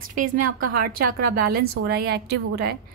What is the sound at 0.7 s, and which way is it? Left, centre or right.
A woman's voice, right.